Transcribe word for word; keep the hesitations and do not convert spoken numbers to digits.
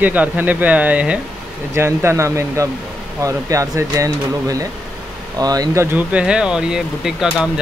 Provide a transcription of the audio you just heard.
के कारखाने पे आए हैं। जयंता नाम है इनका और प्यार से जैन बोलो भले। और इनका जू पे है और ये बुटीक का काम।